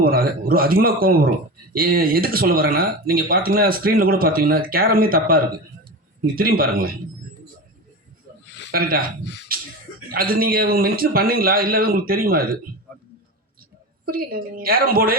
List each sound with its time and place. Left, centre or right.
0.0 s speech: right
8.7 s speech: right
9.5 s a sound: right
10.1 s speech: right
14.0 s speech: right